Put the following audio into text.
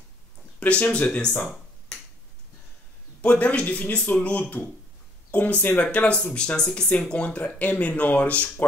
Prestemos atenção. Podemos definir soluto como sendo aquela substância que se encontra em menores